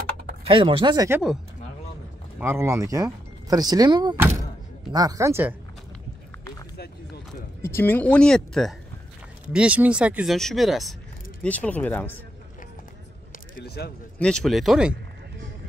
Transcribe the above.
Qayerda mashinasi aka bu? Marg'ilonniki. Marg'ilonniki. Tirikchilikmi bu? Narxi qancha? 2017. 5800 dan tushib berasiz. Necha pul qilib beramiz? Kelishamiz. Necha pul aytavering?